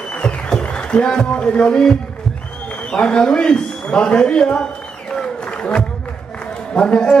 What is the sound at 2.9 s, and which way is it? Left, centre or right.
A man's voice, centre.